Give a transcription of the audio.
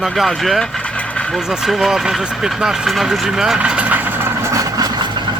Na gazie, bo zasuwa może z 15 na godzinę.